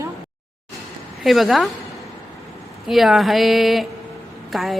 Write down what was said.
हे बघा, हे आहे काय.